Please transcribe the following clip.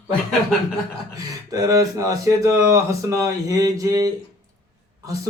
तर असेच हसणं, हे जे हसणं.